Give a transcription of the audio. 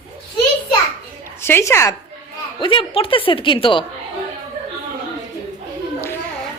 সেই স্বাদ। ওই যে পড়তেছে কিন্তু।